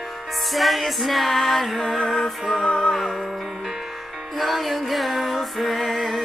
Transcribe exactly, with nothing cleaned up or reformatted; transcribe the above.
Say it's not her fault. Call your girlfriend.